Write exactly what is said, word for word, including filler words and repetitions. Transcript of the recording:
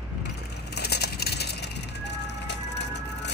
(no speech)